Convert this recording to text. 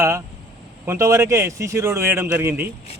కొంతవరకే CC road వేయడం జరిగింది.